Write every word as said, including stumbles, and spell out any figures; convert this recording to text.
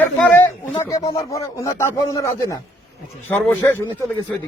এরপরে উনাকে বলার পরে উনার তারপর উনার রাজি না, সর্বশেষ উনি চলে গেছে ওইদিকে।